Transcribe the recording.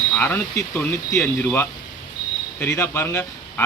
695 ரூபா. தெரியுதா பாருங்கள்.